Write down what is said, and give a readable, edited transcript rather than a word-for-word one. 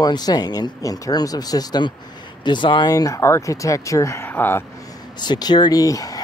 I'm saying in terms of system design, architecture, security,